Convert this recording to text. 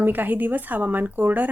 काही दिवस हवामान कोरडं.